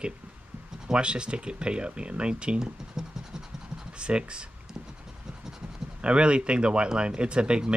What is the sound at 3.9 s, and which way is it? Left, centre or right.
Speech, right.